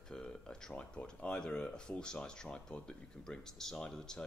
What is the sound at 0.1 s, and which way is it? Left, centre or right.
Speech, centre.